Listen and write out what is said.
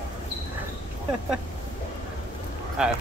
All right.